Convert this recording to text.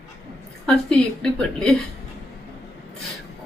आज ती एकटी पडली.